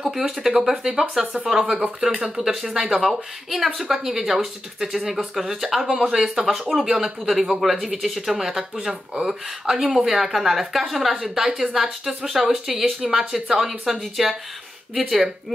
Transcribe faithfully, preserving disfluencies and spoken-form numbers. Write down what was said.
Kupiłyście tego birthday boxa sephorowego, w którym ten puder się znajdował i na przykład nie wiedziałyście, czy chcecie z niego skorzystać, albo może jest to wasz ulubiony puder i w ogóle dziwicie się, czemu ja tak późno o nim mówię na kanale. W każdym razie dajcie znać, czy słyszałyście, jeśli macie, co o nim sądzicie. Wiecie,